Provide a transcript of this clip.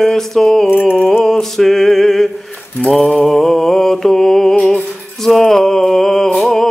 Քրիստոսի մատուց։